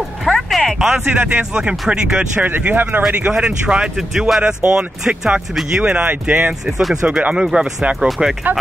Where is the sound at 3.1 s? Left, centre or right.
Right.